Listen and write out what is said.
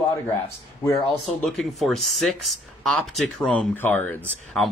Autographs. We are also looking for 6 Optichrome cards.